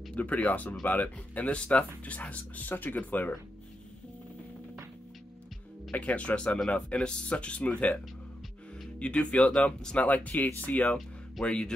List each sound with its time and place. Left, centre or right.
0.1 s speech: left
5.9 s speech: left
9.0 s speech: left
9.9 s speech: left
11.4 s speech: centre